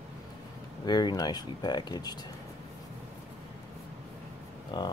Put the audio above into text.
Very nicely packaged.